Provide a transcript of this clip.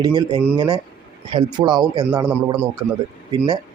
ട്രേഡിങ്ങിൽ എങ്ങനെ ഹെൽപ്ഫുൾ ആവും എന്നാണ് നമ്മളിവിടെ നോക്കുന്നത്. പിന്നെ.